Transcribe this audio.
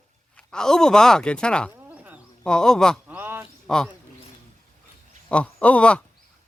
아, 업어봐. 괜찮아. 업어봐. 업어봐.